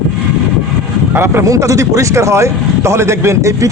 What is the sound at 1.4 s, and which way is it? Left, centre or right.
A man's voice, right.